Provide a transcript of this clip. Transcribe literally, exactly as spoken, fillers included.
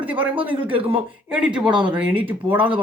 പറയുമ്പോൾ നിങ്ങൾ കേൾക്കുമ്പോൾ എണീറ്റ് പോടാന്ന് പറയും. എണീറ്റ് പോടാന്ന്.